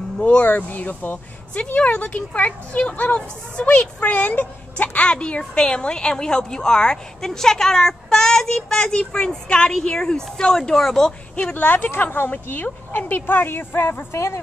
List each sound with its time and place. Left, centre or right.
0.2 s speech: left
0.5 s speech: left; by 11.1 s centre
11.5 s speech: left
14.1 s a woman's voice: left